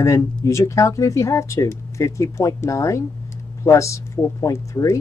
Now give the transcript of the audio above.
And then use your calculator if you have to. 15.9 plus 4.3.